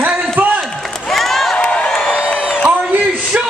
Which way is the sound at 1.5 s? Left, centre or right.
Left.